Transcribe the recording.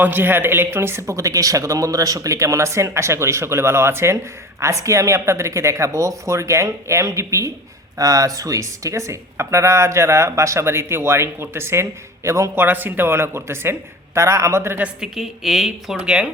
জিহাদ ইলেকট্রনিক্সের পক্ষ থেকে স্বাগতম। বন্ধুরা, সকলে কেমন আছেন? আশা করি সকলে ভালো আছেন। আজকে আমি আপনাদেরকে দেখাবো 4 gang MDP switch, ঠিক আছে? আপনারা যারা বাসা বাড়িতে ওয়ারিং করতেছেন এবং করার চিন্তা ভাবনা করতেছেন, তারা আমাদের কাছ থেকে এই 4 গ্যাং।